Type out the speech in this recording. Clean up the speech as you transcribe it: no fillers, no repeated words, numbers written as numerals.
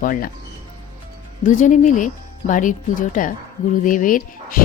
পড়লাম। দুজনে মিলে বাড়ির পুজোটা গুরুদেবের।